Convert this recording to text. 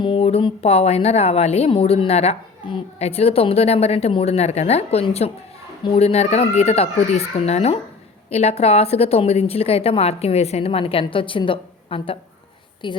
3.25 అయినా రావాలి, 3.5. యాక్చువల్గా 9వ నెంబర్ అంటే 3.5 కదా, కొంచెం 3.5 కన్నా ఒక గీత తక్కువ తీసుకున్నాను. ఇలా క్రాస్గా 9 ఇంచులకి అయితే మార్కింగ్ వేసేయండి. మనకి ఎంత వచ్చిందో అంత.